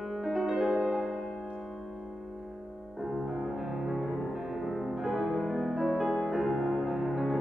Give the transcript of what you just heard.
(no speech)